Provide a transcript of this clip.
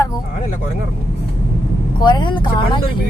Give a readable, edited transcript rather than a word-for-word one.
ആനല്ല, കുരങ്ങിറങ്ങും. കൊരങ്ങൊന്നും കാണാൻ.